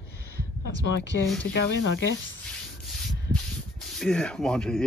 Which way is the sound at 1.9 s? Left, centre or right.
Left.